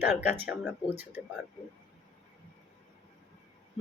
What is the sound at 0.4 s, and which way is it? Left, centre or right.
Speech, centre.